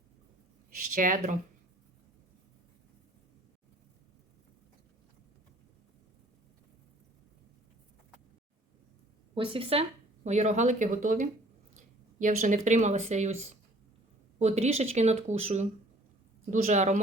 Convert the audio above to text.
Щедро. Ось і все. Мої рогалики готові. Я вже не втрималася і ось потрішечки надкушую. Дуже ароматно.